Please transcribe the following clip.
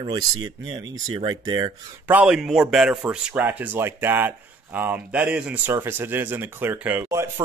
Really see it. Yeah, you can see it right there. Probably more better for scratches like that. That is in the surface. It is in the clear coat. But for